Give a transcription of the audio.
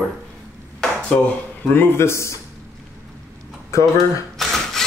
So remove this cover.